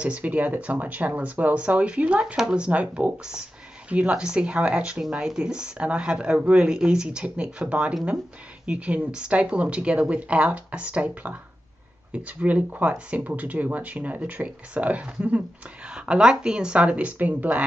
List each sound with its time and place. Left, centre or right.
0.0 s speech: right